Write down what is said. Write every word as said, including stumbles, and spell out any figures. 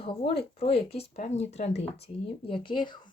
Говорить про якісь певні традиції, яких